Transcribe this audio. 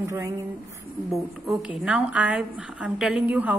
Drawing in boat. Okay, now I'm telling you how.